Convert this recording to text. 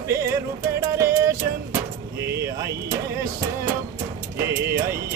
పేరు federation AISF. AI.